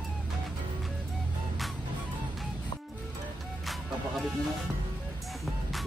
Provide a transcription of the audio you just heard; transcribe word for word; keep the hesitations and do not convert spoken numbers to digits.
Papakabit na natin.